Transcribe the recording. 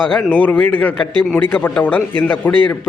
100 வீடுகள் கட்டி முடிக்கப்பட்டவுடன் இந்த குடியிருப்பு.